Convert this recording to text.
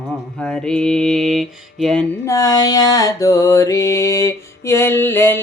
ಹರಿ ಎನ್ನಯ ದೋರಿ ಎಲ್ಲೆಲ್ಲಿ.